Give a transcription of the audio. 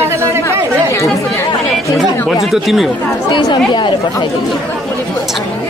भन्छ त तिमी हो। त्यहीसँग बिहाएर पठाइदिने।